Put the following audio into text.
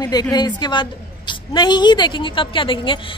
देख रहे हैं, इसके बाद नहीं ही देखेंगे, कब क्या देखेंगे।